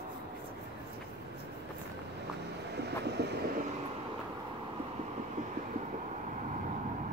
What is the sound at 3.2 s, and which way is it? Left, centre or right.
Train, right.